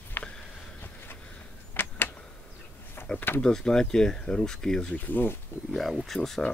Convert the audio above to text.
Откуда знаете русский язык? Ну, я учился.